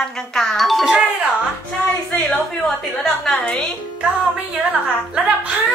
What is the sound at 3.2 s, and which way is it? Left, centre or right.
Speech, centre.